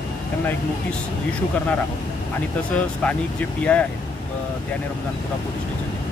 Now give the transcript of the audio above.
त्यांना एक notice issue करणार आहोत आणि तसं स्थानिक जे PI आहेत त्याने रमजानपुरा पोलीस स्टेशनचे.